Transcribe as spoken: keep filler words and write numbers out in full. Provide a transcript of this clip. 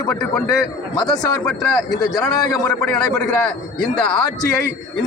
கொண்டு மதசார்பற்ற இந்த ஜனநாயக முறைப்படி நடைபெறுகிற இந்த ஆட்சியை.